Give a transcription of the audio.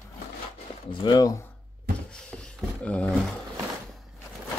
As well.